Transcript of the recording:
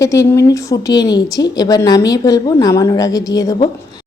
3 minute ফুটিয়ে নিয়েছি। এবার নামিয়ে ফেলবো। নামানোর আগে দিয়ে দেবো।